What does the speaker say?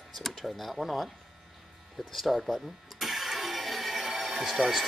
So we turn that one on, hit the start button. It starts